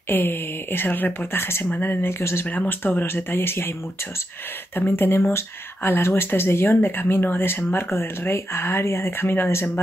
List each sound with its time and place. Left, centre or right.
0.1 s speech: left
2.4 s speech: left
4.7 s speech: left